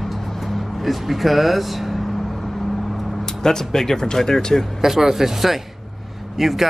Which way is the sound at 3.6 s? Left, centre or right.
Centre.